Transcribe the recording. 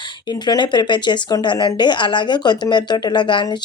ఇంట్లోనే ప్రిపేర్ చేసుకుంటానండి. అలాగే కొత్తిమీరతో ఇలా గార్నిష్.